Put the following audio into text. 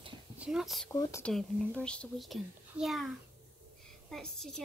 It's not school today. Remember, it's the weekend. Yeah. But